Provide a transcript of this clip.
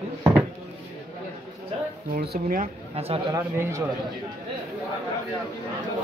Bo'lsa buni ham kasalkalar behijolat.